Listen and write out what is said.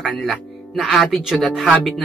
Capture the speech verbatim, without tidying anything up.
Kanila na attitude at habit na.